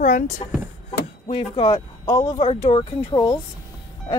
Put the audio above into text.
Front, we've got all of our door controls. And